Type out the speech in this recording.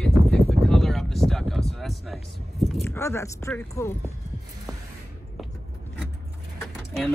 Get to pick the color of the stucco, so that's nice. Oh, that's pretty cool. And